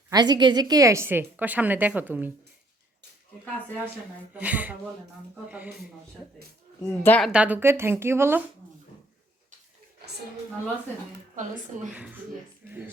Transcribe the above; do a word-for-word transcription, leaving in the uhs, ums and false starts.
আজকে যে কে আসছে ক সামনে দেখো তুমি। কাছে আসে না, একদম কথা বলে না, আমি কথা বলবো না ওর সাথে। দা- দাদুকে thank you বলো। ভালো আছেন? ভালো আছেন?